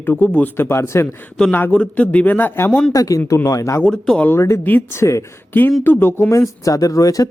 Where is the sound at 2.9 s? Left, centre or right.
Left.